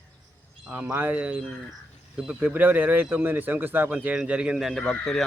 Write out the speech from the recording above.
మా ఫిబ్రవరి 29 శంకుస్థాపన చేయడం జరిగిందండి. భక్తులు.